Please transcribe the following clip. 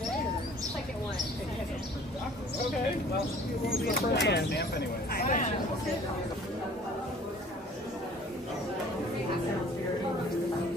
Second one. Okay, well, stamp anyway.